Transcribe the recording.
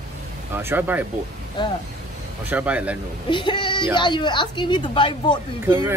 Should I buy a boat? Or should I buy a Land Rover? Yeah, you were asking me to buy boat to Correct.